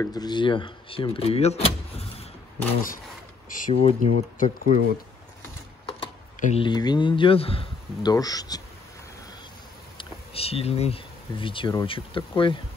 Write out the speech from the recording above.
Так, друзья, всем привет. У нас сегодня вот такой вот ливень идет, дождь сильный, ветерочек такой.